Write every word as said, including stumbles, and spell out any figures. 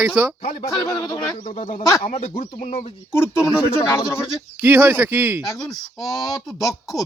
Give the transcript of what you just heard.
খালি খালি বাজে কথা বলে। আমাদের গুরুত্বপূর্ণ গুরুত্বপূর্ণ বিষয় নিয়ে আলোচনা করেছি। কি হয়েছে কি? একজন সৎ দক্ষ।